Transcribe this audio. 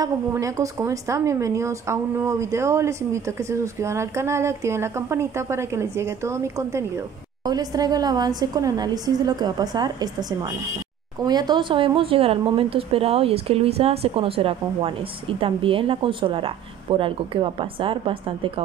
Hola compumaníacos, ¿cómo están? Bienvenidos a un nuevo video. Les invito a que se suscriban al canal y activen la campanita para que les llegue todo mi contenido. Hoy les traigo el avance con análisis de lo que va a pasar esta semana. Como ya todos sabemos, llegará el momento esperado y es que Luisa se conocerá con Juanes y también la consolará por algo que va a pasar bastante caótico.